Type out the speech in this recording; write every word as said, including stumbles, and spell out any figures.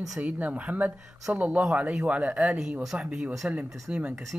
سيدنا محمد صلى الله عليه وعلى آله وصحبه وسلم تسليما كثيرا.